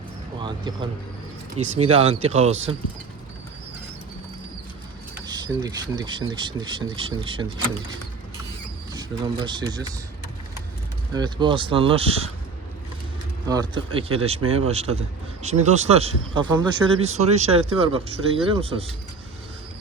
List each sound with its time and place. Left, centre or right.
0.3 s speech: centre
1.9 s speech: right
5.1 s speech: centre
8.9 s speech: centre
11.1 s speech: centre
13.5 s speech: centre